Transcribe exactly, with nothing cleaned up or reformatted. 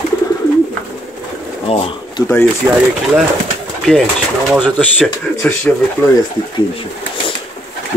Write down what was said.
O, tutaj jest jajek ile? Pięć. No może coś się, coś się wykluje z tych pięciu.